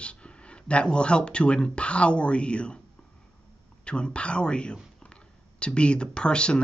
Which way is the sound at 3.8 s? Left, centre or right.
Centre.